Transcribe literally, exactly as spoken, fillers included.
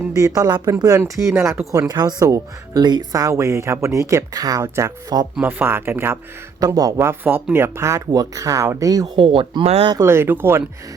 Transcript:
ยินดีต้อนรับเพื่อนๆที่น่ารักทุกคนเข้าสู่ลิซ่าเวครับ วันนี้เก็บข่าวจากฟอบมาฝากกันครับ ต้องบอกว่าฟอบเนี่ยพาดหัวข่าวได้โหดมากเลยทุกคน